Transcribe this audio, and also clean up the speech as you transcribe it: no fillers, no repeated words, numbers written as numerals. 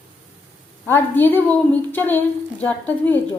আর দিয়ে দেবো মিক্সচারের জারটা ধুয়ে জল।